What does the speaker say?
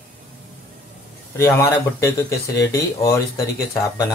और ये हमारा भुट्टे के किस रेडी। और इस तरीके से आप बना।